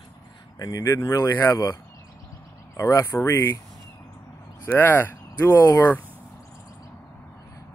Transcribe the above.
And you didn't really have a referee. So yeah, do over.